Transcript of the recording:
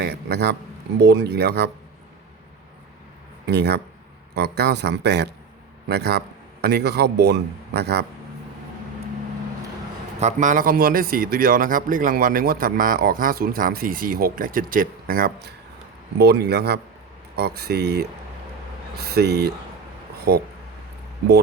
8นะครับ บนอีกแล้วครับ นี่ครับ ออก 938 นะครับ อันนี้ก็เข้าบนนะครับ ถัดมาเราคำนวณได้ 4 ตัวเดียวนะครับ เลขรางวัลในงวดถัดมาออก 503 4 4 6 และ 77 นะครับ บนอีกแล้วครับ ออก 4 4 6 บน